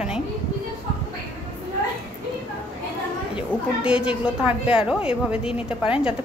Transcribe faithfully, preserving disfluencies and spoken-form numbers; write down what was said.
নেই। যে উপর দিয়ে যেগুলো থাকবে আরও এভাবে দিয়ে নিতে পারেন, যাতে।